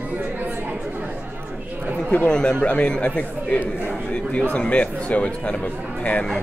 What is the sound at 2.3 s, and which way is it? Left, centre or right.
Speech, centre.